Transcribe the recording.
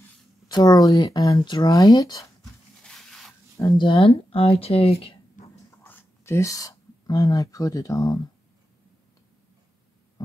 Thoroughly and dry it. And then I take this and I put it on.